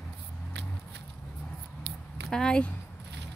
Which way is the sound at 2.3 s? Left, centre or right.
Centre.